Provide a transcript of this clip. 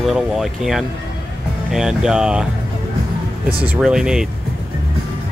Little while I can. And this is really neat.